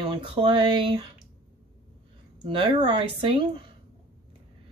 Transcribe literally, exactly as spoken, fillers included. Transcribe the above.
Clay, no ricing.